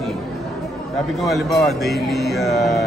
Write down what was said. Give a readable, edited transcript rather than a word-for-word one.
Sabi ko, halimbawa, daily.